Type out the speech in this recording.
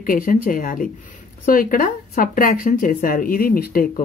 చేయాలి. సో ఇక్కడ సబ్ట్రాక్షన్ చేశారు, ఇది మిస్టేక్.